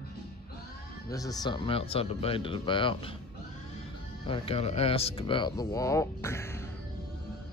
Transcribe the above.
This is something else I debated about. I gotta ask about the walk.